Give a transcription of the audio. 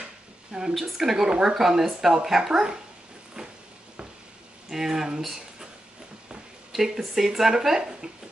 Now I'm just going to go to work on this bell pepper and take the seeds out of it.